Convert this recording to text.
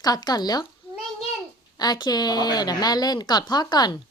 กอดก่อนเร็ว ไม่เล่น โอเค เดี๋ยวแม่เล่นกอดพ่อก่อน